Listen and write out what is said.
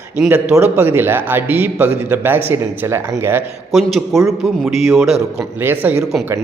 இந்த தொடைப்பகுதியில் அடி பகுதி, இந்த பேக் சைடு இருந்துச்சுல, அங்கே கொஞ்சம் கொழுப்பு முடியோடு இருக்கும், லேசாக இருக்கும்.